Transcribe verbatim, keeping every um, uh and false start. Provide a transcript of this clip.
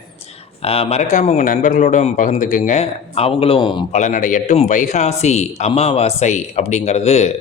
மறக்காமல் உங்கள் நண்பர்களோடும் பகிர்ந்துக்குங்க, அவங்களும் பலனடையட்டும். வைகாசி அமாவாசை அப்படிங்கிறது.